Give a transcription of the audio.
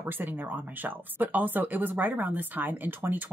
Were sitting there on my shelves. But also it was right around this time in 2020.